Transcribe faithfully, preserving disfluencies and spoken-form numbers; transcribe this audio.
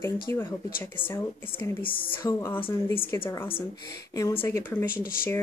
Thank you. I hope you check us out. It's gonna be so awesome. These kids are awesome. And once I get permission to share